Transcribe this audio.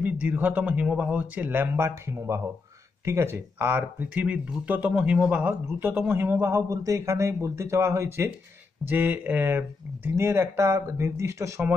দীর্ঘতম হিমবাহ হচ্ছে ল্যাম্বার্ট হিমবাহ, ঠিক আছে। আর পৃথিবীর দ্রুততম হিমবাহ, দ্রুততম হিমবাহ বলতে এখানে বলতে চাওয়া হয়েছে যে দিনের একটা নির্দিষ্ট সময়।